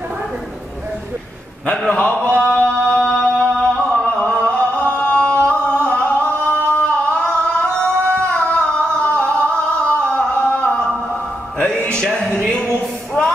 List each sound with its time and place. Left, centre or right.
1.9 s mantra: left
2.3 s music: left
3.5 s a sound: centre
5.5 s singing: left
8.0 s a sound: right
8.3 s singing: centre
11.6 s music: centre